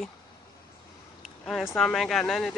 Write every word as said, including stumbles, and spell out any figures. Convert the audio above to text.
And something ain't got nothing to do.